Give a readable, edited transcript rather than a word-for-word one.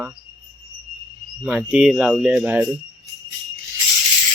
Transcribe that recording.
माती लावली आहे बाहेरून.